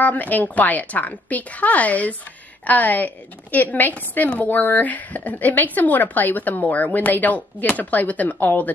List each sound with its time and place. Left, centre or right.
0.0 s a woman's voice: left